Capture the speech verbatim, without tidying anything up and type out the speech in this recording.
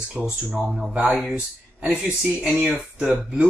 Close to nominal values. And if you see any of the blue